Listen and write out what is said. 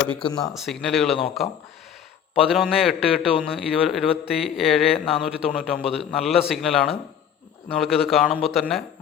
ലഭിക്കുന്ന സിഗ്നലുകൾ നോക്കാം. 11 8 8 1 27 499 നല്ല സിഗ്നലാണ്. നിങ്ങൾക്കിത് കാണുമ്പോൾ തന്നെ.